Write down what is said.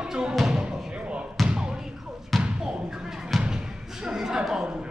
周末。暴力扣球。暴力扣球，麒麟太暴力。